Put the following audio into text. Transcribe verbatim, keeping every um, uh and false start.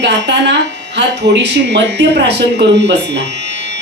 गाताना हा थोडीशी मद्यप्राशन करून बसला.